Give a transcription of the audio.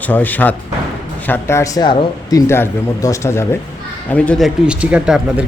6, 7, 7টা আসছে, আরও 3টা আসবে, মোট 10টা যাবে। আমি যদি একটু স্টিকারটা আপনাদের